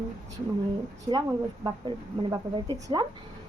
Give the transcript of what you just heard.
মানে ছিলাম ওই বাপের বাড়িতে ছিলাম।